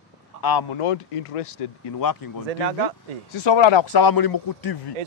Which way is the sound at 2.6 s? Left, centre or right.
Right.